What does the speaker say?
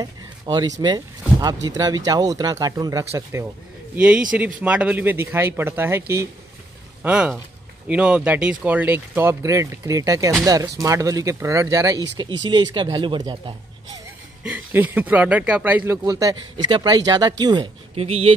और इसमें आप जितना भी चाहो उतना कार्टून रख सकते हो। यही सिर्फ स्मार्ट वैल्यू में दिखाई पड़ता है कि हाँ, you know that is called एक टॉप ग्रेड क्रेटा के अंदर स्मार्ट वैल्यू के प्रोडक्ट जा रहा है, इसके इसीलिए इसका वैल्यू बढ़ जाता है। क्योंकि प्रोडक्ट का प्राइस लोग बोलता है इसका प्राइस ज़्यादा क्यों है, क्योंकि ये।